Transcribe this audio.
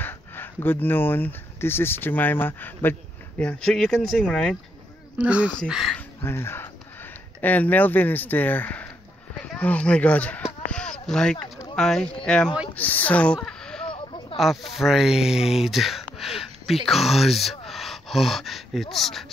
Good noon. This is Jemima. But yeah, sure, you can sing, right? No. Can you sing? And Melvin is there. Oh my God. Like, I am so afraid because, oh, it's